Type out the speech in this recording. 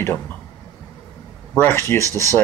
Brecht used to say.